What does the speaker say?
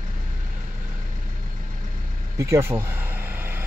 Be careful.